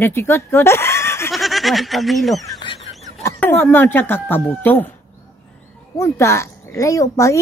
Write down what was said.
Natikot-kot. Way pabilo. Wa man sa kakpabuto. Unta, layo pa.